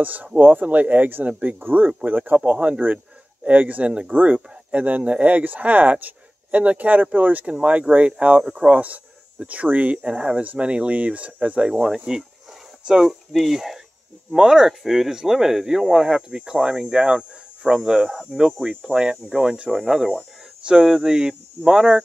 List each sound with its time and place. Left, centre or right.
0.0 s speech: right
12.0 s speech: centre
18.6 s speech: right